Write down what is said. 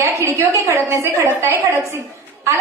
या खिड़कियों के खड़कने से खड़कता है खड़क सिंह.